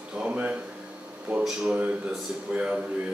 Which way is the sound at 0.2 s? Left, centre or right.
Centre.